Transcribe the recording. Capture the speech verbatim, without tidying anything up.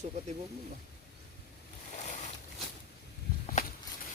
Sukat ni Bongbong ah.